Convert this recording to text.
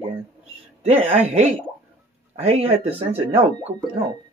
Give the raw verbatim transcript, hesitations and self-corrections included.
Again. Damn, I hate, I hate you had to censor. No, go, no.